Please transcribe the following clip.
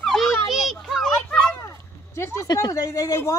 Just go. They want.